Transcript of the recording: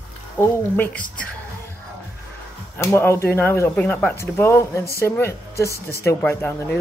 All mixed. And what I'll do now is I'll bring that back to the boil and then simmer it just to still break down the noodles.